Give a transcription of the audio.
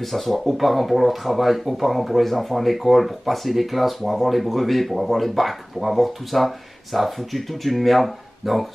Que ça soit aux parents pour leur travail, aux parents pour les enfants à l'école, pour passer les classes, pour avoir les brevets, pour avoir les bacs, pour avoir tout ça. Ça a foutu toute une merde. Donc